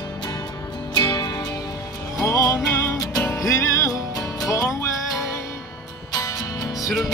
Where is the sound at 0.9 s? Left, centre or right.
Left.